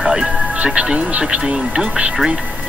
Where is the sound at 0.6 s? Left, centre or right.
Right.